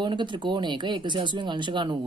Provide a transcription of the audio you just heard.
කෝණික ත්‍රිකෝණයක 180න් අංශක 90.